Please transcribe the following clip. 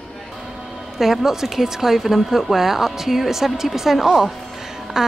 They have lots of kids' clothing and footwear up to 70% off.